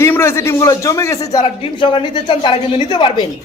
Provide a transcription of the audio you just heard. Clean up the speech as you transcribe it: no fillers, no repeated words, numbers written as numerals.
ডিম রয়েছে, ডিমগুলো জমে গেছে। যারা ডিম সহকারে নিতে চান তারা কিন্তু নিতে পারবেন।